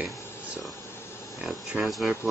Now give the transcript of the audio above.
So I have the transmitter.